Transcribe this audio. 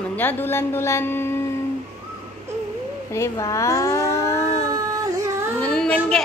दुल्हन दुल्हन, अरे वाह, मिल गए।